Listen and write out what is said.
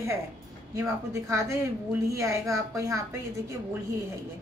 है। ये मैं आपको दिखा दें, वूल ही आएगा आपका यहाँ पे। ये देखिए वूल ही है ये।